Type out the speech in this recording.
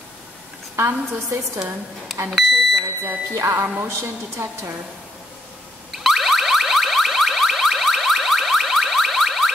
Arm the system and trigger the PIR motion detector.